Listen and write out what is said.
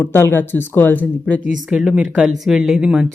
ముహూర్తాలుగా చూసుకోవాల్సింది, ఇప్పుడే తీసుకెళ్ళు, మీరు కలిసి వెళ్ళేది మంచిది.